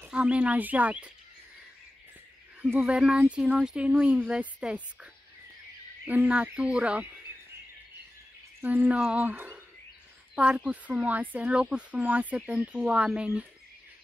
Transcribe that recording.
amenajat. Guvernanții noștri nu investesc în natură, în parcuri frumoase, în locuri frumoase pentru oameni.